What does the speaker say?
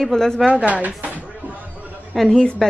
Table as well, guys. And his bed.